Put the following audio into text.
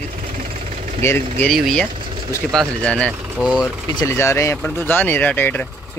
घेरी हुई है उसके पास ले जाना है और पीछे ले जा रहे हैं, परंतु जा नहीं रहा ट्रैक्टर।